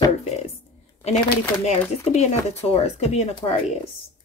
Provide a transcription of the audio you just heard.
Surface. And they're ready for marriage. This could be another Taurus. Could be an Aquarius.